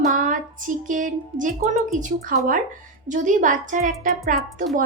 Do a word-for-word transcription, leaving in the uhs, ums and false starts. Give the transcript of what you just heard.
মাছ, chicken, যে কোনো কিছু খাবার যদি বাচ্চার একটা প্রাপ্ত।